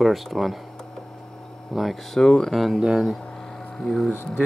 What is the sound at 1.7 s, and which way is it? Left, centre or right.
Speech, centre.